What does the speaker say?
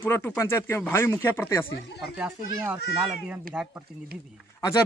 पूरा टू पंचायत के भावी मुखिया प्रत्याशी हैं। प्रत्याशी भी हैं और फिलहाल अभी हम विधायक प्रतिनिधि भी हैं। अच्छा।